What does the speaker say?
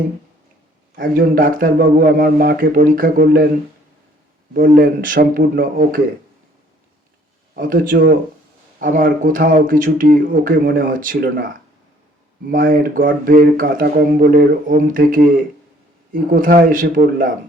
একজন ডাক্তারবাবু আমার মাকে পরীক্ষা করলেন, বললেন সম্পূর্ণ ওকে। অথচ আমার কোথাও কিছুটি ওকে মনে হচ্ছিল না। মায়ের গর্ভের কাঁথা কম্বলের ওম থেকে কোথায় এসে পড়লাম।